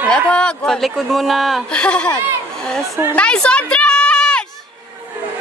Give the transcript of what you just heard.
Wag, wag, Sa likod mo na. Nice one, Trish!